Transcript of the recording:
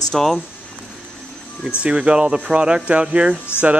Installed. You can see we've got all the product out here set